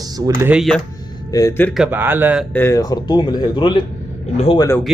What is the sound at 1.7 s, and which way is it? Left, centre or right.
Speech, centre.